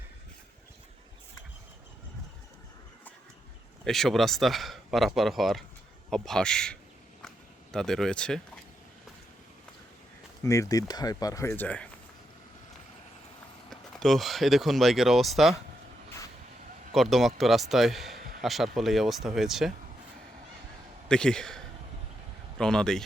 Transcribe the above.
এইসব রাস্তা পারাপার হওয়ার অভ্যাস তাদের রয়েছে, নির্দ্বিধায় পার হয়ে যায়। তো এই দেখুন বাইকের অবস্থা, কর্দমাক্ত রাস্তায় আসার ফলে এই অবস্থা হয়েছে। দেখি রওনা দেই।